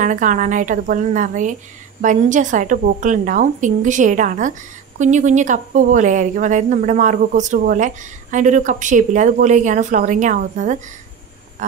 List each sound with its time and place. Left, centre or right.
0.0 s a woman's voice: right